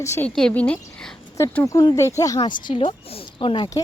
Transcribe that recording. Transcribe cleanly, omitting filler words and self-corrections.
সেই কেবিনে। তো টুকুন দেখে হাসছিল ওনাকে।